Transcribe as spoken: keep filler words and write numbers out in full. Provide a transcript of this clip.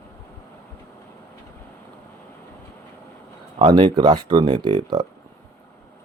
अनेक राष्ट्रनेते येतात.